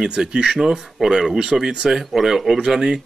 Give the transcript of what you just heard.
Tišnov, Orel Husovice, Orel Obřany.